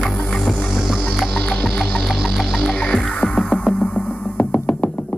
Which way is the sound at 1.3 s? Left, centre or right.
Left.